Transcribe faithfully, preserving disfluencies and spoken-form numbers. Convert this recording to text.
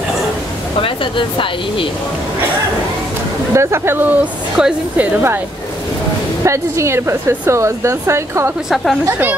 Começa a dançar aí, Ri. Dança pelos coisas inteiros, vai. Pede dinheiro pras pessoas, dança e coloca o chapéu no chão.